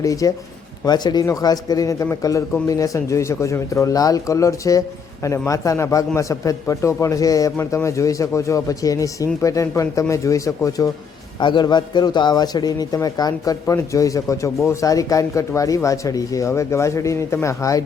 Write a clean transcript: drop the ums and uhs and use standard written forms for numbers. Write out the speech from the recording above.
છે. વાછડીનો ખાસ કરીને તમે કલર કોમ્બિનેશન જોઈ શકો છો મિત્રો. લાલ કલર છે અને માથાના ભાગમાં સફેદ પટ્ટો પણ છે, એ પણ તમે જોઈ શકો છો. પછી એની સિંગ પેટર્ન પણ તમે જોઈ શકો છો. આગળ વાત કરું તો આ વાછડીની તમે કાનકટ પણ જોઈ શકો છો. બહુ સારી કાનકટવાળી વાછડી છે. હવે વાછડીની તમે હાઈટ.